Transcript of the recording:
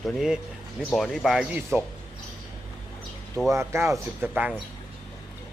ตัวนี้นี่บ่อนี้บายยี่สก ตัว 90 สตังค์